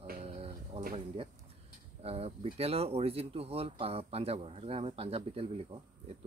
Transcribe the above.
All over ইণ্ডিয়াত। বিটেলৰ অৰিজিনটো হ'ল পাঞ্জাৱৰ, সেইটো কাৰণে আমি পাঞ্জাৱ বিটেল বুলি কওঁ। এইটো।